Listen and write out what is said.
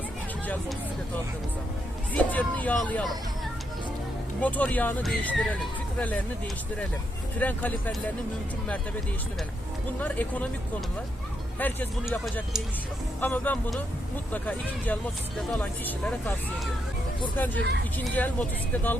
İkinci el motosiklet aldığımız zaman. Zincirini yağlayalım. Motor yağını değiştirelim. Filtrelerini değiştirelim. Fren kaliperlerini mümkün mertebe değiştirelim. Bunlar ekonomik konular. Herkes bunu yapacak diye bir şey yok. Ama ben bunu mutlaka ikinci el motosiklet alan kişilere tavsiye ediyorum. Furkancığım, ikinci el motosiklet alma.